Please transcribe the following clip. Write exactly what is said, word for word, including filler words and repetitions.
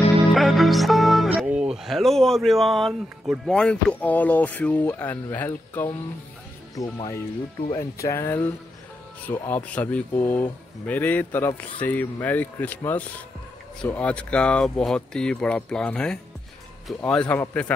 So hello everyone, good morning to all of you and welcome to my YouTube and channel. So आप सभी को मेरे तरफ से मैरी क्रिसमस। सो आज का बहुत ही बड़ा प्लान है। तो आज हम अपने।